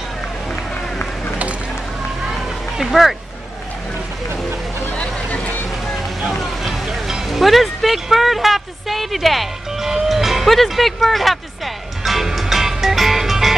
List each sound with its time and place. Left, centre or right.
2.8 s speech: centre
4.9 s vehicle: left
6.3 s music: centre